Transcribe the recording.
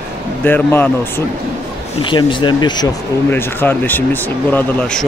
Derman olsun. Ülkemizden birçok umreci kardeşimiz buradalar şu.